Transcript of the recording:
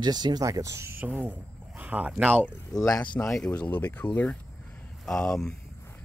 It just seems like it's so hot. Now, last night it was a little bit cooler.